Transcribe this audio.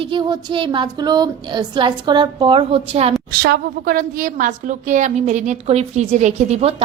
এদিকে হচ্ছে এই মাছগুলো স্লাইস করার পর হচ্ছে আমি সব উপকরণ দিয়ে মাছগুলোকে আমি মেরিনেট করে ফ্রিজে রেখে দিব।